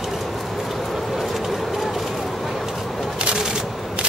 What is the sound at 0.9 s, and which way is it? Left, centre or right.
Vehicle, centre.